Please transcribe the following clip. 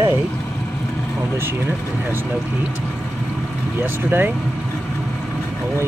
On this unit, it has no heat. Yesterday, only